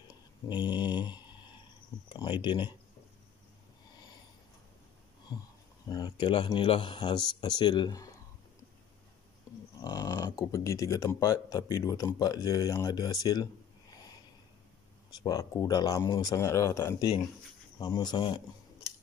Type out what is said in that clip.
Ni kat Mydin ni. Okey lah, ni lah hasil. Aku pergi 3 tempat, tapi 2 tempat je yang ada hasil. Sebab aku dah lama sangat dah tak hunting. Lama sangat.